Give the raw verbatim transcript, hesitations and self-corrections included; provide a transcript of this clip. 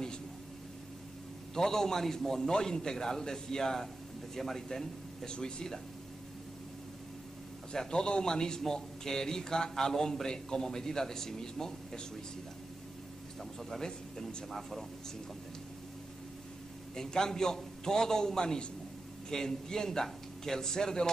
Todo humanismo no integral, decía, decía Maritain, es suicida. O sea, todo humanismo que erija al hombre como medida de sí mismo es suicida. Estamos otra vez en un semáforo sin contenido. En cambio, todo humanismo que entienda que el ser del